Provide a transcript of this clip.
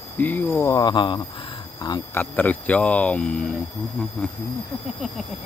Iya, angkat terus jom.